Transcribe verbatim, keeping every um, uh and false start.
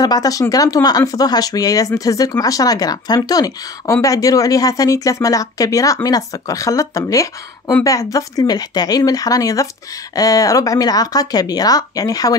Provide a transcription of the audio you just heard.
أربعطاش غرام، نتوما انفضوها شوية، لازم تهز لكم عشرة غرام، فهمتوني؟ ومن بعد ديروا عليها ثاني ثلاث ملاعق كبيرة من السكر. خلطت مليح ومن بعد ضفت الملح تاعي. الملح راني ضفت آه ربع ملعقة كبيرة، يعني حوالي.